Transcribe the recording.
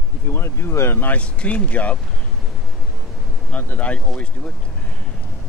If you want to do a nice clean job, not that I always do it.